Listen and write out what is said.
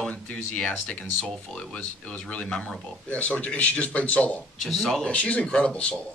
Enthusiastic and soulful. It was really memorable. Yeah, so she just played solo. Just solo. Yeah, she's incredible solo.